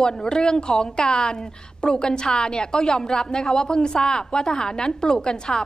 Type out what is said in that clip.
วนเรื่องของการปลูกกัญชาเนี่ยก็ยอมรับนะคะว่าเพิ่งทราบว่าทหารนั้นปลูกกัญชา